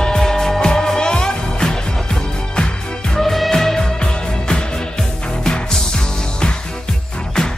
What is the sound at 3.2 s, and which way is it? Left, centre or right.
Music, centre.